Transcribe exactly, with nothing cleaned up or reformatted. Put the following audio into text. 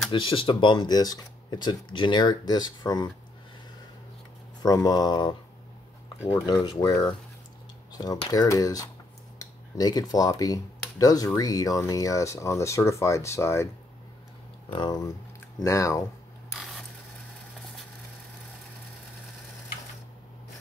It's just a bum disc. It's a generic disc from, from uh, Lord knows where. So there it is. Naked floppy. Does read on the uh, on the certified side um, now.